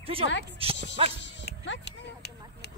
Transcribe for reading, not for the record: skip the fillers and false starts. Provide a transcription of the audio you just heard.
Chucho. Max. Max. Max.